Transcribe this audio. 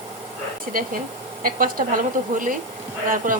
দেখেন এক পাশটা ভালো মতো হলেই তারপর।